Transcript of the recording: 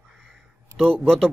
তো গত